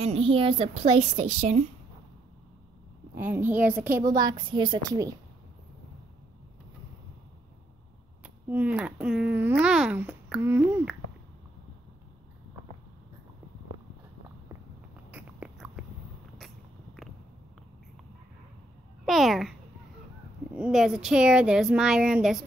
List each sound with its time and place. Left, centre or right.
0.0 s a woman's voice: right
3.2 s a woman's voice: centre
8.2 s a child's voice: centre
15.0 s biting: centre
16.3 s a sound: centre
19.0 s a child's voice: centre
20.5 s a child's voice: centre